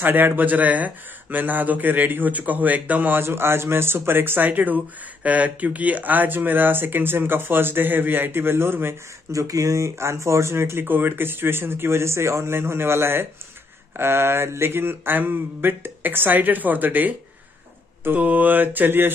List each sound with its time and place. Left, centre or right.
0.0 s speech: right
3.2 s speech: right
9.3 s speech: right